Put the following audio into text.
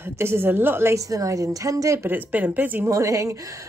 This is a lot later than I'd intended, but it's been a busy morning.